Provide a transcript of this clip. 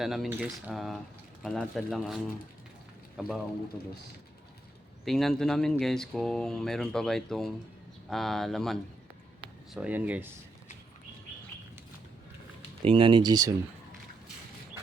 Namin guys, malatad lang ang kabaong dito guys. Tingnan to namin guys kung meron pa ba itong laman. So ayan guys. Tingnan ni Jason.